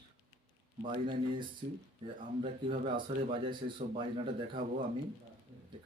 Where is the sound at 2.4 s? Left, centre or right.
Centre.